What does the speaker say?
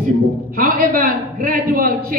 Efimbo. However, gradual.